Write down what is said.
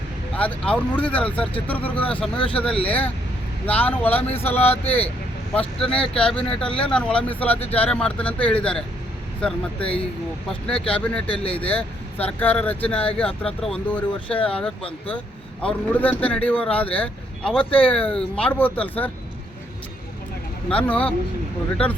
ಅದು ಅವ್ರು ನುಡಿದಿದ್ದಾರಲ್ಲ ಸರ್, ಚಿತ್ರದುರ್ಗದ ಸಮಾವೇಶದಲ್ಲಿ ನಾನು ಒಳ ಮೀಸಲಾತಿ ಫಸ್ಟನೇ ಕ್ಯಾಬಿನೆಟಲ್ಲೇ ನಾನು ಒಳ ಮೀಸಲಾತಿ ಜಾರಿ ಮಾಡ್ತೇನೆ ಅಂತ ಹೇಳಿದ್ದಾರೆ ಸರ್. ಮತ್ತು ಈಗ ಫಸ್ಟ್ನೇ ಕ್ಯಾಬಿನೆಟ್ ಎಲ್ಲೇ ಇದೆ? ಸರ್ಕಾರ ರಚನೆ ಆಗಿ ಹತ್ರ ಹತ್ರ 1.5 ವರ್ಷ ಆಗಕ್ಕೆ ಬಂತು. ಅವ್ರು ನುಡಿದಂತೆ ನಡೆಯುವವರಾದರೆ ಅವತ್ತೇ ಮಾಡ್ಬೋದಲ್ಲ ಸರ್? ನಾನು ರಿಟರ್ನ್.